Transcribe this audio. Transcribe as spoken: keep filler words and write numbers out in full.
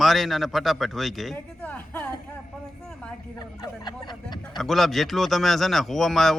મારીને અને ફટાફટ હોઈ ગઈ. મેં કીધું આ આખા પલંગ છે ને માગી રહ્યો બધાને મોટો દેખાય. આ ગુલાબ જેટલું તમે છે ને હોવામાં.